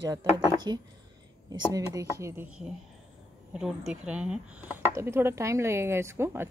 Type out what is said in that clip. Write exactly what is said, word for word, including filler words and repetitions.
जाता है। देखिए इसमें भी देखिए देखिए रूट दिख रहे हैं, तो अभी थोड़ा टाइम लगेगा इसको।